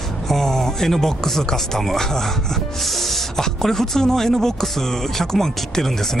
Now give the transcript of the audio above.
N-BOX カスタム。あ、これ普通の N-BOX100 万切ってるんですね。